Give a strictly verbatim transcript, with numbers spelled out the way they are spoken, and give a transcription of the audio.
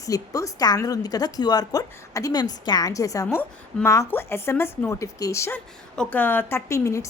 Slip scanner ఉంది కదా, QR code, అది మేము స్కాన్ చేసాము. మాకు ఎస్ఎంఎస్ నోటిఫికేషన్ ఒక థర్టీ మినిట్స్.